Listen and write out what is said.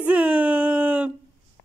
Kızım.